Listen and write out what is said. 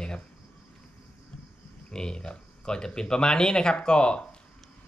ครับ นี่ครับก็จะเป็นประมาณนี้นะครับก็